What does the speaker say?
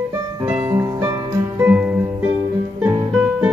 (no speech)